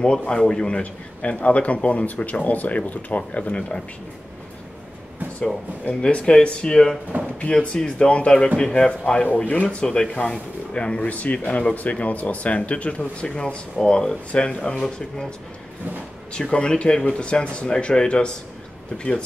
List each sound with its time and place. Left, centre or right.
0.0 s a man's voice: centre
6.0 s a man's voice: centre
9.3 s a man's voice: left; by 15.3 s centre
16.3 s a man's voice: centre